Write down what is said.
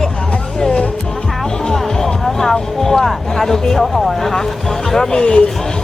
อันนี้คือ มะพร้าวคั่ว มะพร้าวคั่วนะคะดูพี่เขาห่อนะคะแล้วก็มี